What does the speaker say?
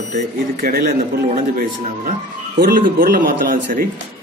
இதுக்கு இடையில இந்த பொருள் உடஞ்சி போயிடுச்சுன்னா பொருளுக்கு பொருளை மாற்றலாம் சரி.